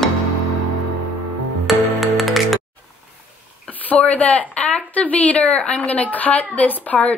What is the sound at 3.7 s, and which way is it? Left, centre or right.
A woman's voice, left.